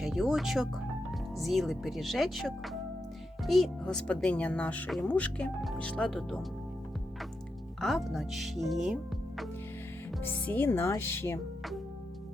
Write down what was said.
Чайочок, з'їли пиріжечок, і господиня нашої мушки пішла додому. А вночі всі наші